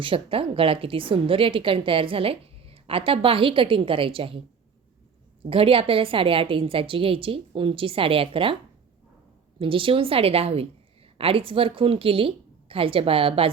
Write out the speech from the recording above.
शकता गळा किती सुंदर या ठिकाणी तयार झालाय. आता बाही कटिंग करायची आहे. घडी आपल्याला 8.5 इंचाची घ्यायची, उंची 11.5 म्हणजे शिवून 10.5 होईल. अडीच वर खून केली खालच्या बाजू.